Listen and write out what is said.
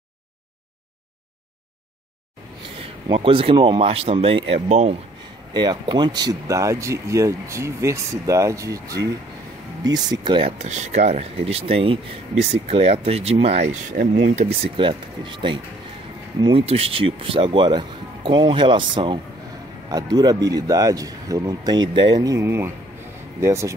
Uma coisa que no Walmart também é bom é a quantidade e a diversidade de bicicletas. Cara, eles têm bicicletas demais. É muita bicicleta que eles têm. Muitos tipos. Agora, com relação à durabilidade, eu não tenho ideia nenhuma dessas.